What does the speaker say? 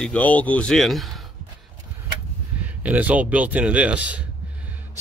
It all goes in, and it's all built into this.